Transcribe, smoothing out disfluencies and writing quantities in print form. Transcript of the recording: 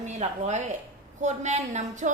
มีหลักร้อยโคตรแม่นนำโช